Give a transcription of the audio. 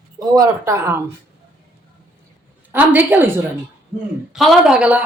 ও আর একটা আম, আম দেখে লইছো রানি? খালা দা গেলা।